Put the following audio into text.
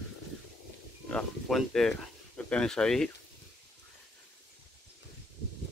La fuente que tenéis ahí.